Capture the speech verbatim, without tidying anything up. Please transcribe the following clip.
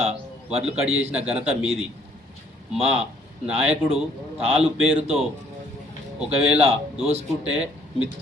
వడ్లు కట్ చేసిన ఘనత మీది. మా నాయకుడు తాలు పేరుతో ఒకవేళ దోసుకుంటే మీ.